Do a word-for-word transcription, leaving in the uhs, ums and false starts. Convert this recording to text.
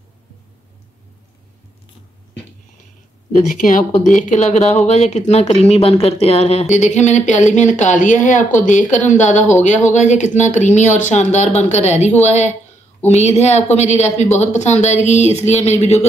ये देखिए, आपको देख के लग रहा होगा ये कितना क्रीमी बनकर तैयार है। ये देखिए, मैंने प्याली में निकाल लिया है। आपको देखकर अंदाज़ा हो गया होगा ये कितना क्रीमी और शानदार बनकर रेडी हुआ है। उम्मीद है आपको मेरी रेसिपी बहुत पसंद आएगी, इसलिए मेरी वीडियो को।